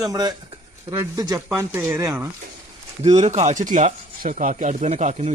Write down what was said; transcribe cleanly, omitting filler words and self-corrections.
നമ്മുടെ red Japan പേരയാണ്. ഇത് ഇതുവരെ കായ്ച്ചിട്ടില്ല, പക്ഷെ അടുത്ത് തന്നെ കായ്ക്കുന്ന.